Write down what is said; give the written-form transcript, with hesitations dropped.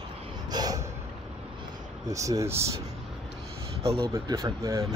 This is a little bit different than